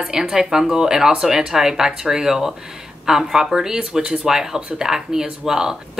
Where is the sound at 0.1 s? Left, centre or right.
Centre.